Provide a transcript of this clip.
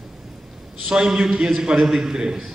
Só em 1543.